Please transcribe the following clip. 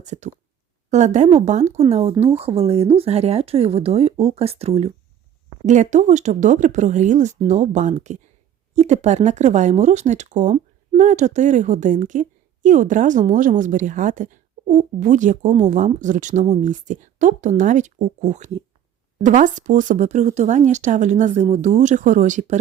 Оцету. Кладемо банку на 1 хвилину з гарячою водою у каструлю, для того, щоб добре прогрілось дно банки. І тепер накриваємо рушничком на 4 годинки і одразу можемо зберігати у будь-якому вам зручному місці, тобто навіть у кухні. Два способи приготування щавелю на зиму дуже хороші.